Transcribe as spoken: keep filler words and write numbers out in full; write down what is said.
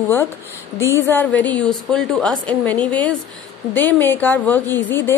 Work. These are very useful to us in many ways. They make our work easy. They